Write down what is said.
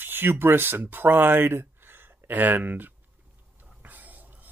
Hubris and pride and